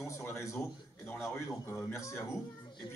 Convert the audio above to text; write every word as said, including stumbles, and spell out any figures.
Sur les réseaux et dans la rue, donc euh, merci à vous. Et puis